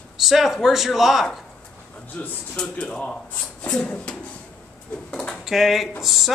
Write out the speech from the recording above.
Seth, where's your lock? I just took it off. Okay, so.